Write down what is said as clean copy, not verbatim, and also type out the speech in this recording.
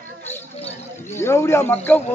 எப்படியா மக்கள்.